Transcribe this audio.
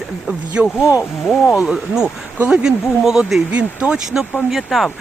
В його ну, коли він був молодий, він точно пам'ятав.